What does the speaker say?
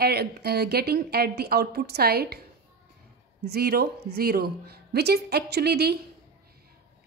getting at the output side 0 0, which is actually the